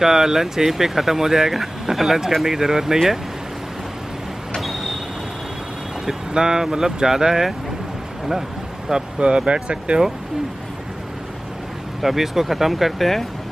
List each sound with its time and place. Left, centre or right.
0.0 s speech: centre
4.6 s vehicle: centre
6.0 s speech: centre
8.3 s a sound: centre
9.5 s speech: right
12.0 s speech: centre